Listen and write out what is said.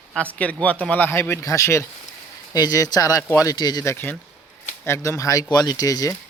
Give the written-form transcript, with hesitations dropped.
আজকের Guatemala hybrid ঘাসের এই যে চারা কোয়ালিটি, এই যে দেখেন একদম হাই কোয়ালিটি। এই যে।